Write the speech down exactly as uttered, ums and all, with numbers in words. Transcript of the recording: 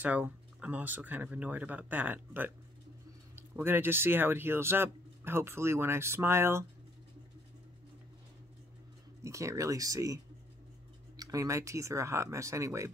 So I'm also kind of annoyed about that, but we're gonna just see how it heals up. Hopefully when I smile, you can't really see. I mean, my teeth are a hot mess anyway.